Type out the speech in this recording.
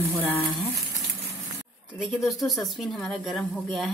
हो रहा है। तो देखिए दोस्तों, सॉसपेन हमारा गर्म हो गया है।